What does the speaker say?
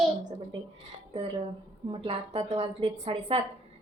आमचा बड्डे. तर म्हटलं आत्ता तर वाजलेत 7:30.